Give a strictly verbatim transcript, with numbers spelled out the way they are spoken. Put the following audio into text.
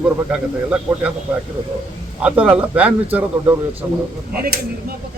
ಬರ್ಬೇಕಾಗತ್ತೆ. ಎಲ್ಲ ಕೋಟ್ಯಾಂತರ ರೂಪಾಯಿ ಹಾಕಿರೋದು. ಆ ಥರ ಅಲ್ಲ, ಬ್ಯಾನ್ ವಿಚಾರ ದೊಡ್ಡವರು ಯೋಚನೆ ಮಾಡೋದು.